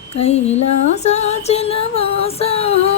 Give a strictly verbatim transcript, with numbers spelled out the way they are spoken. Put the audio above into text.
కైలాసాచలవాస.